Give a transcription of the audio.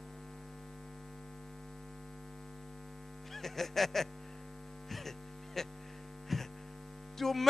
To